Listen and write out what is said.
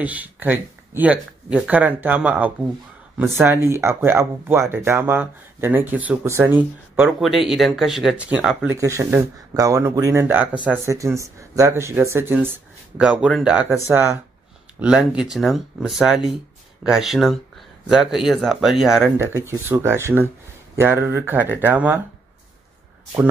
Ka iya ya karanta ma abu. Misali, akwai abubuwa da dama da nake so ku sani. Farko dai, idan ka shiga cikin application ɗin, ga wani guri nan da aka sa settings. Za ka shiga settings, ga gurin da aka sa language nan. Misali, gashi nan, za ka iya zaɓar yaren da kake so. Gashi nan, yarurruka da dama.